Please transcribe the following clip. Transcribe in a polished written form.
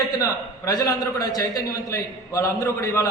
ఎత్తున ప్రజలందరూ కూడా చైతన్యవంతులై వాళ్ళందరూ కూడా ఇవాళ.